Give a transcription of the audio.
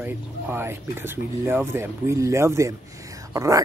Right? Why? Because we love them. We love them. Right.